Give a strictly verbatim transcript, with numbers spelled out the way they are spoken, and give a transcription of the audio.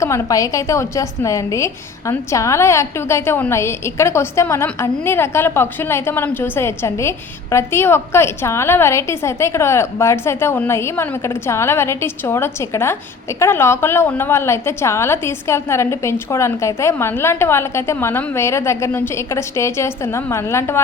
మన పైకి అయితే వచ్చేస్తున్నాయండి. అంత చాలా యాక్టివ్గా అయితే ఉన్నాయి. ఇక్కడికి వస్తే మనం అన్ని రకాల పక్షులను అయితే మనం చూసేయచ్చండి. ప్రతి ఒక్క చాలా వెరైటీస్ అయితే ఇక్కడ బర్డ్స్ అయితే ఉన్నాయి. మనం ఇక్కడ చాలా వెరైటీస్ చూడొచ్చు. ఇక్కడ ఇక్కడ లోకల్లో ఉన్న వాళ్ళు అయితే చాలా తీసుకెళ్తున్నారండి పెంచుకోవడానికి అయితే. మనలాంటి వాళ్ళకైతే మనం వేరే దగ్గర నుంచి ఇక్కడ స్టే చేస్తున్నాం. మనలాంటి.